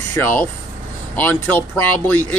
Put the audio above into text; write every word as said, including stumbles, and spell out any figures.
Shelf until probably